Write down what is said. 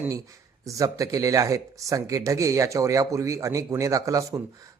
जप्त केलेले आहेत. संकेत ढगे याच्यावर यापूर्वी अनेक गुन्हे दाखल असून.